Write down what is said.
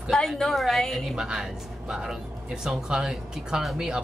I know, right? I need my eyes, but I don't. If someone keep calling me, I'll.